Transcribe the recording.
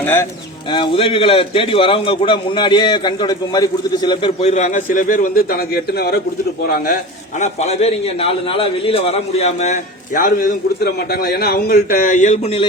உதவிகளை தேடி வரவங்க கூட முன்னாடியே கண் துடைப்பு மாதிரி கொடுத்துட்டு சில பேர் போயிடுறாங்க. சில பேர் வந்து தனக்கு எட்டுன வரை கொடுத்துட்டு போறாங்க. ஆனா பல பேர் இங்க 4 நாளா வெளியில வர முடியாம யாரும் எதுவும் கொடுத்துட மாட்டாங்களா? ஏன்னா அவங்கள்ட்ட இயல்பு நிலை.